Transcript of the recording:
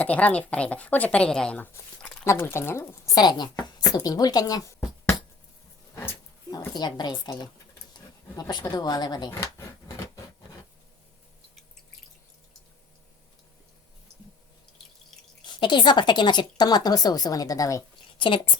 Грамів риби. Отже, перевіряємо. На булькання, ну, середня ступінь булькання. От як бризкає. Не пошкодували води. Який запах такий, наче томатного соусу вони додали. Чи не